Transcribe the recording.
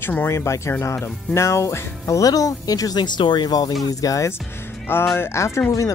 Tetramorium bicarinatum. Now, a little interesting story involving these guys. After moving